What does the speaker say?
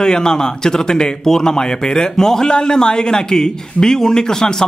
എന്നാണ് ചിത്രത്തിന്റെ പൂർണ്ണമായ പേര്. മോഹൻലാലിനെ നായകനാക്കി ബി ഉണ്ണികൃഷ്ണൻ.